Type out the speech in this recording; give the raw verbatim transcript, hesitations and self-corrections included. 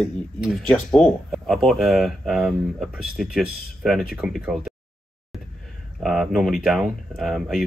That you've just bought. I bought a, um, a prestigious furniture company called uh, No Money Down. Um, I